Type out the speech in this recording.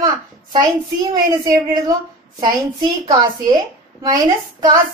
Sin C minus A எப்படி எழுதுவோம்? Sin C cos A minus cos.